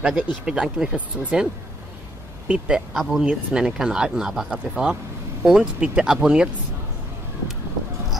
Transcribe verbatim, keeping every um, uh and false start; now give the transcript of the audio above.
Leute, ich bedanke mich fürs Zusehen. Bitte abonniert meinen Kanal Marbacher T V und bitte abonniert.